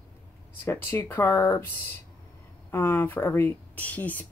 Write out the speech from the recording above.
It's got 2 carbs for every teaspoon.